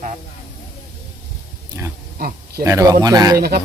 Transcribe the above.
อ่ะเขียนตัวบรรจงเลยนะครับ